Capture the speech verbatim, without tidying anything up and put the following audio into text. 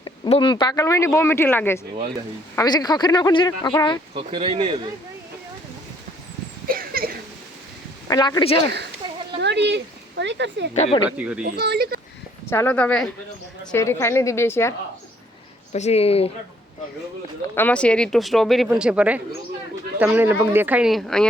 બહુ પાકલ હોય ને બહુ મીઠી લાગે છે. હવે છે ખખરી નાખો ને જરાક આકડો આવે. ખખેરાઈ નહીં હવે. આ લાકડી છે ને. ક્યાં પડી? કાચી કરી. ચાલો તો હવે શેરી ખાઈ લીધી બે શેર. પછી આમાં શેરી તો સ્ટ્રોબેરી પણ છે પરે, તમને લગભગ દેખાય નહીં અહીંયા.